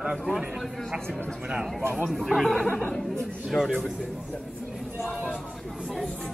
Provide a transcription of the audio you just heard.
I was doing it and passing was coming out, but I wasn't doing it. She'd already obviously.